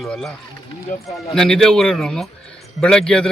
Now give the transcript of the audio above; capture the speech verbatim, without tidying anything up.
ಇಲ್ವಲ್ಲ. ನಾನು ಇದೇ ಊರವನು. ಬೆಳಗ್ಗೆ.